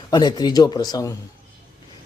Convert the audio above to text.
અને ત્રીજો પ્રસંગ.